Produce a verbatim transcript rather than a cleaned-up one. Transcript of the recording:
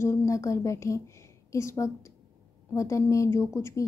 जुल्म न कर बैठें। इस वक्त वतन में जो कुछ भी।